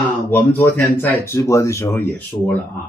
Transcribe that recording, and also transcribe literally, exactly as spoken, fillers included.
啊，我们昨天在直播的时候也说了啊。